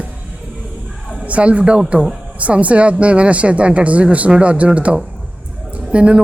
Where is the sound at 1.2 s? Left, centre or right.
Right.